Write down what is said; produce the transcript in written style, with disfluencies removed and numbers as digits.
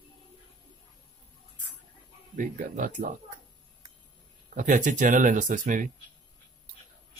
Big Ganga तलाक। काफ़ी अच्छे चैनल हैं दोस्तों इसमें भी।